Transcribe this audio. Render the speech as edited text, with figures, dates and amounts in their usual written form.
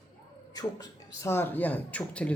Çok sağır, yani çok.